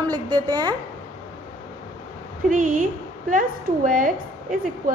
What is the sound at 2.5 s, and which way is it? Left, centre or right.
A woman's voice, right.